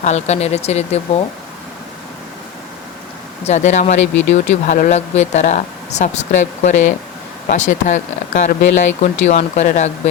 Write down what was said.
হালকা নেড়েচেড়ে দেব। যাদের আমার এই ভিডিওটি ভালো লাগবে তারা সাবস্ক্রাইব করে পাশে থাকার বেল আইকনটি অন করে রাখবে।